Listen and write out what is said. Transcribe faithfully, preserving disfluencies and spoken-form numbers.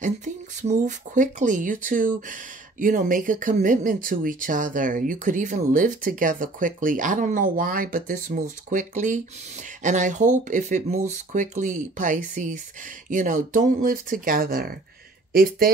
And things move quickly. You two, you know, make a commitment to each other. You could even live together quickly. I don't know why, but this moves quickly. And I hope if it moves quickly, Pisces, you know, don't live together. If they